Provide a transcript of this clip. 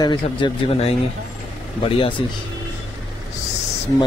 अभी सब्जी वब्जी बनाएंगे बढ़िया सी।